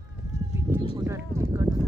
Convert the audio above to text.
Video फोटोहरू click गर्नु।